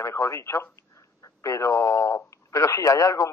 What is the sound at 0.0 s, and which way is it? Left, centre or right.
Speech, left.